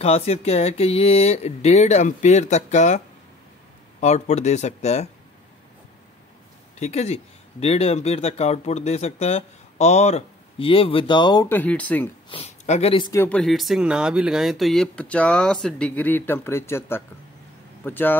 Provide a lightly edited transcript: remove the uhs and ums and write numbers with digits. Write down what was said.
खासियत क्या है कि ये 1.5 एम्पेयर तक का आउटपुट दे सकता है। ठीक है जी, 1.5 एम्पेयर तक का आउटपुट दे सकता है। और ये without heat sink, अगर इसके ऊपर हीट सिंक ना भी लगाएं तो ये 50 डिग्री टेम्परेचर तक, 50।